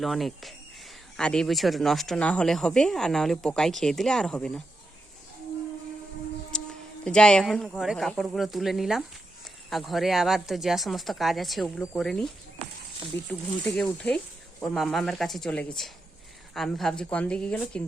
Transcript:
অনেক। আর এই বছর নষ্ট না হলে হবে, আর না হলে পোকাই খেয়ে দিলে আর হবে না। তো যাই, এখন ঘরে কাপড়গুলো তুলে নিলাম, আর ঘরে আবার তো যা সমস্ত কাজ আছে ওগুলো করে নিই। বিট্টু ঘুম থেকে উঠেই ওর মামামের কাছে চলে গেছে। আমি ভাবছি কোন দিকে গেল, কিন্তু।